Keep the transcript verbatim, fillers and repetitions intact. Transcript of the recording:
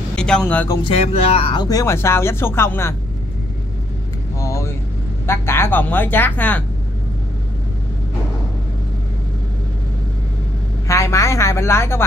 Cho mọi người cùng xem ở phía ngoài sau vách số không nè. Ôi, tất cả còn mới chát ha. Hai máy hai bên lái các bạn.